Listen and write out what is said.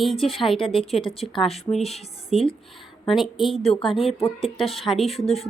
এই যে শাড়িটা দেখছো, এটা হচ্ছে কাশ্মীরি সিল্ক। মানে এই দোকানের প্রত্যেকটা শাড়ি সুন্দর।